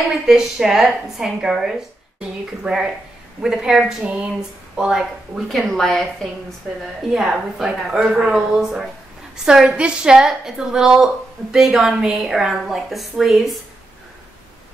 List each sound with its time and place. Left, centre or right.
0.3 s a woman's voice: centre
5.5 s a woman's voice: centre
6.8 s a woman's voice: centre